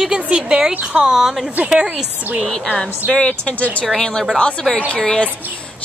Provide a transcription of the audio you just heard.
You can see very calm and very sweet. She's very attentive to her handler, but also very curious.